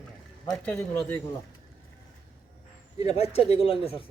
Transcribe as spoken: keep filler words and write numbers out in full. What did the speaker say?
বাচ্চা যেগুলো যেগুলো এটা বাচ্চা যেগুলো নিয়ে।